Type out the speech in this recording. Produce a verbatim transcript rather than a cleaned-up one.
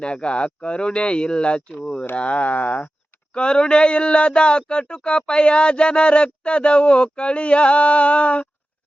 ಕರುಣೆ ಇಲ್ಲ ಚೂರ. ಕರುಣೆ ಇಲ್ಲದ ಕಟುಕ ಪಯಾಜನ ರಕ್ತದ ಓಕಳಿಯ.